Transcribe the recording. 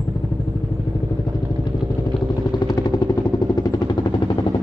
(no speech)